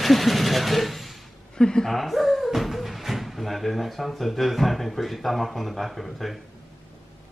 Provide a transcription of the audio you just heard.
That's it. Alright. And now do the next one. So do the same thing, put your thumb up on the back of it too.